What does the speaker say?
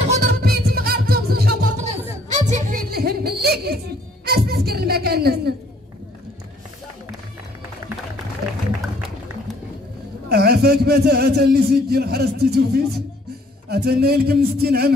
Ɣud Ṛebbi i temɣart tumẓ lḥuquq-nnes, ati ɣid lhemm lli gis, as tsker lmakan-nnes. Ɛafak bata, hatan lli s iggi lḥras titufit. Atan ilkem 60 ɛam.